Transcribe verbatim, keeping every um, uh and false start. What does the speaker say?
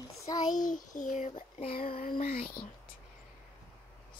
Inside here, but never mind.